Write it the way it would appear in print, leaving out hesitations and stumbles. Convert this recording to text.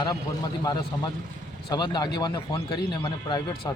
મારા ફોનમાંથી મારા સમાજના આગેવાનને ફોન કરીને મને પ્રાઇવેટ.